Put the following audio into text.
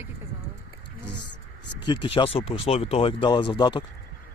Як і казала. Скільки часу пройшло від того, як дали завдаток?